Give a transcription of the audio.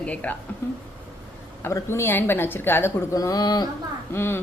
கேட்குறான். அப்புறம் துணி அயன் பண்ண வச்சிருக்க, அதை கொடுக்கணும்.